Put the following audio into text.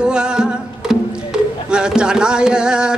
Tana.